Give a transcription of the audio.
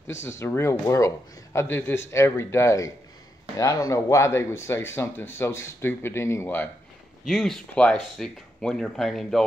This is the real world. I do this every day. And I don't know why they would say something so stupid anyway. Use plastic when you're painting.